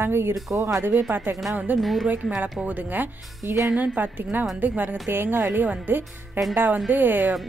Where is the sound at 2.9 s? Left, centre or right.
Right.